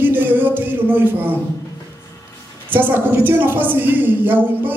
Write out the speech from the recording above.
Yoyote ile unayoifahamu. Sasa kupitia nafasi hii ya uimbaji.